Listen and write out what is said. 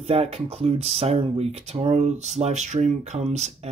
That concludes Siren Week. Tomorrow's live stream comes